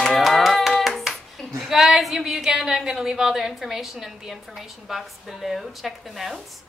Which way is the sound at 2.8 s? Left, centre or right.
Centre.